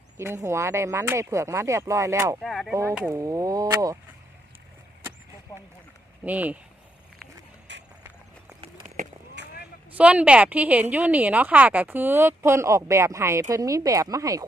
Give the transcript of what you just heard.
กินหัวได้มันได้เผือกมาเรียบร้อยแล้ว จ้าได้ โอ้โห นี่ ส่วนแบบที่เห็นอยู่นี่เนาะค่ะ ก็คือเพิ่นออกแบบให้เพิ่นมีแบบมาให้